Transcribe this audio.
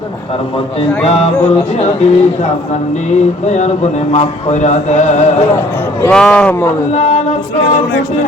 তার মধ্যে যা বলবে আপনার নিজ দয়ার গুণে মাফ কইরা দেয়। আল্লাহুম্মা আমিন।